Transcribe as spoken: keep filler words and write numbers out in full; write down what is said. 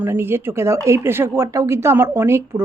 তোমরা নিজের চোখে দাও। এই প্রেশার কুকারটাও কিন্তু আমার অনেক পুরনো।